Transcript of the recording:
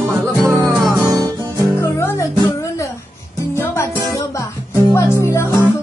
မၤလၢ Corona, Corona, တညီဘၣ် တညီဘၣ်, ကွၢ်ထွံၣ်လၢဟီၣ်ခိၣ